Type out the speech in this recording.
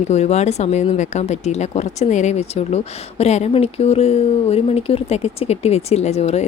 എനിക്ക് ഒരുപാട് സമയമൊന്നും വെക്കാൻ പറ്റിയില്ല, കുറച്ച് നേരേ വെച്ചുള്ളൂ. ഒരു അരമണിക്കൂർ ഒരു മണിക്കൂർ തികച്ച് കെട്ടി വെച്ചില്ല ചോറ്.